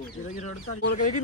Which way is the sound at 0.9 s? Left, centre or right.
Left.